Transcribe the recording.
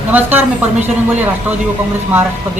नमस्कार, मी परमेश्वर इंगोले, राष्ट्रवादी युवक काँग्रेस महाराष्ट्र प्रदेश.